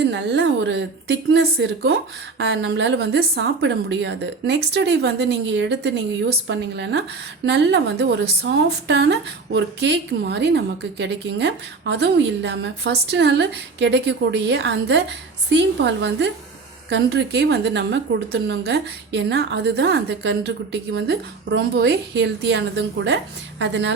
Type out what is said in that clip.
நல்லா ஒரு திக்னஸ் இருக்கும், நம்மளால் வந்து சாப்பிட முடியாது. நெக்ஸ்ட் டே வந்து நீங்கள் எடுத்து நீங்கள் யூஸ் பண்ணிங்களன்னா நல்லா வந்து ஒரு சாஃப்டான ஒரு கேக் மாதிரி நமக்கு கிடைக்குங்க. அதுவும் இல்லாமல் ஃபஸ்ட்டு நாள் கிடைக்கக்கூடிய அந்த சீம்பால் வந்து கன்றுக்கே வந்து நம்ம கொடுத்துடணுங்க. ஏன்னா அதுதான் அந்த கன்றுக்குட்டிக்கு வந்து ரொம்பவே ஹெல்த்தியானதும் கூட. அதனால்.